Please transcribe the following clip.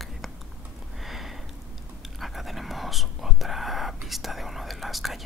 Acá tenemos otra vista de una de las calles.